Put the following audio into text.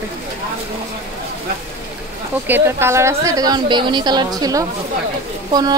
ওকে, এটার কালার আছে, এটা যেমন বেগুনি কালার ছিল।